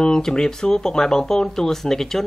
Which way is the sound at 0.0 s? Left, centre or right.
Centre.